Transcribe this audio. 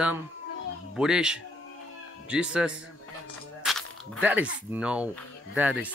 Buddhist, Jesus, that is